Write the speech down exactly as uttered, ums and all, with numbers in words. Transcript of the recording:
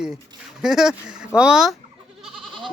মামা।